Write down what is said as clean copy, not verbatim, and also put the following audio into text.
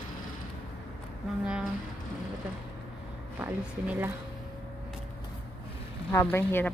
Mga, ano ba to? Paalisin nila. Ang haba yung hirap.